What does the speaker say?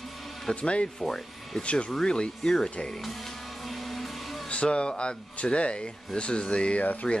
that's made for it. It's just really irritating. So today, this is the 3.